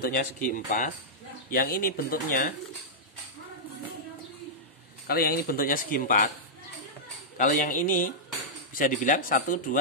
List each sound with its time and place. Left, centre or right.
0.0 s speech: left
5.0 s speech: left
7.3 s speech: left